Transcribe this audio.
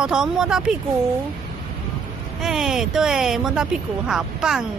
头摸到屁股，哎，对，摸到屁股，好棒。